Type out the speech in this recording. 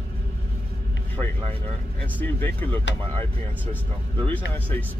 Freightliner and see if they could look at my IPN system. The reason I say